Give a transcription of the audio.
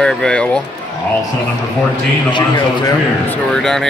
Available. Also number 14, Alonzo Trier. So we're down here.